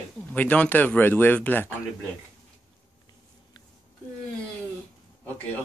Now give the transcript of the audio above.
We don't have red, we have black. Only black. Okay.